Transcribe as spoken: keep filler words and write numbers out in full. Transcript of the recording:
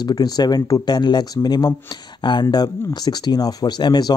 Between seven to ten lakhs minimum and uh, sixteen offers. Amazon.